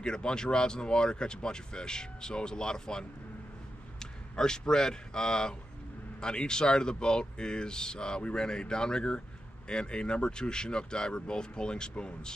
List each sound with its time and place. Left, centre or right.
0.0 s speech: left